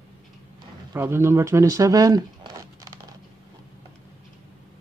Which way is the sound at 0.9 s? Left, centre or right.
Centre.